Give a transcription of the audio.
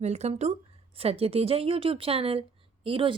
Welcome to Satyateja YouTube channel. ఈరోజు